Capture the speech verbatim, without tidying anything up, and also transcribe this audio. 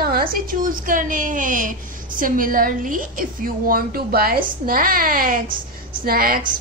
से चूज करने हैं। Similarly, if you want to buy snacks, snacks.